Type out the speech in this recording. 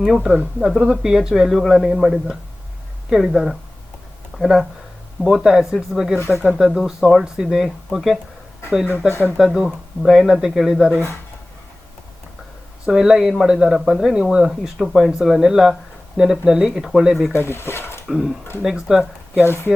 Neutral, ಅದ್ರದ್ದು pH ವ್ಯಾಲ್ಯೂಗಳನ್ನು ಏನು ಮಾಡಿದ್ದಾರೆ ಕೇಳಿದ್ದಾರೆ. ಏನ ಬೋತ್ ಆ್ಯಸಿಡ್ಸ್ ಬಗ್ಗೆ ಇರ್ತಕ್ಕಂಥದ್ದು, ಸಾಲ್ಟ್ಸ್ ಇದೆ. ಓಕೆ, ಸೊ ಇಲ್ಲಿರ್ತಕ್ಕಂಥದ್ದು ಬ್ರೈನ್ ಅಂತ ಕೇಳಿದ್ದಾರೆ. ಸೊ ಎಲ್ಲ ಏನು ಮಾಡಿದಾರಪ್ಪ ಅಂದರೆ, ನೀವು ಇಷ್ಟು ಪಾಯಿಂಟ್ಸ್ಗಳನ್ನೆಲ್ಲ ನೆನಪಿನಲ್ಲಿ ಇಟ್ಕೊಳ್ಳೇಬೇಕಾಗಿತ್ತು. Next calcium.